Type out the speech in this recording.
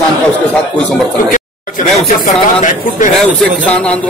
का उसके साथ कोई समर्थन नहीं। मैं उसे किसान आंदोलन।